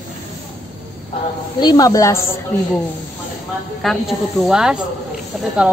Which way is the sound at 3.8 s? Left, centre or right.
Centre.